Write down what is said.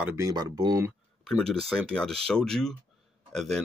Bada bing, bada boom. Pretty much do the same thing I just showed you. And then